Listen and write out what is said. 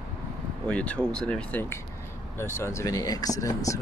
All your tools and everything. No signs of any accidents.